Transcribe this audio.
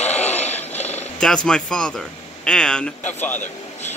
That's my father. And... My father.